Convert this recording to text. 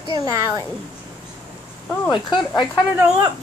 Watermelon. Oh, I cut it all up.